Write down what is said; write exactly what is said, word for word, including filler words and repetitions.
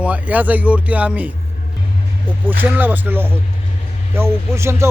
या जागेवरती आम्ही उपोषणला बसलेलो आहोत. या उपोषणचा.